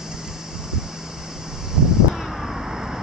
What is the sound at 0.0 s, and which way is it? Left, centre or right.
Vehicle, centre.